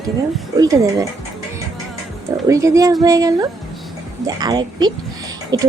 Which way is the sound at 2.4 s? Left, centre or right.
Centre.